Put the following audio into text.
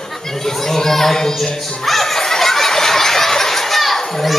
Dat is de vrouw van Michael Jackson.